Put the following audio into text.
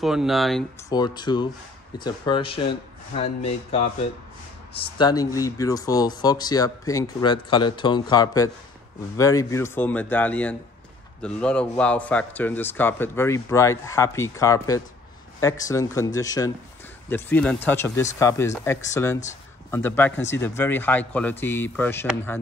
4942. It's a Persian handmade carpet. Stunningly beautiful fuchsia pink red color tone carpet. Very beautiful medallion. A lot of wow factor in this carpet. Very bright, happy carpet. Excellent condition. The feel and touch of this carpet is excellent. On the back, you can see the very high quality Persian hand.